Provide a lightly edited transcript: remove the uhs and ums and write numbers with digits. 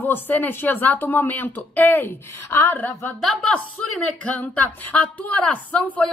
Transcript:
Você neste exato momento. Ei, Aravadabassurinencanta, a tua oração foi